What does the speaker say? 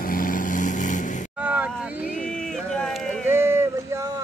की जय। गंगे मैया।